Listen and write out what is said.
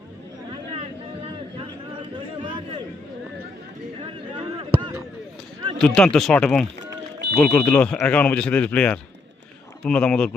দুর্দান্ত শট এবং গোল করে দিল 11 নম্বর জার্সিদের প্লেয়ার পূর্ণ দামোদর।